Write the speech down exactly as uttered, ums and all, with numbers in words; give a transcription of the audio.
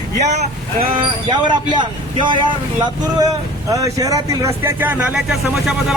या अ, यावर आपल्या किंवा या लातूर अ, शहरातील रस्त्याच्या नाल्याच्या समस्याबद्दल.